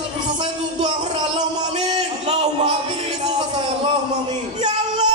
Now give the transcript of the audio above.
চাচায় দোয়া গরের, আল্লাহুম্মা আমিন। আল্লাহুম্মা আমিন। আল্লাহুম্মা আমিন। ইয়া আল্লাহ।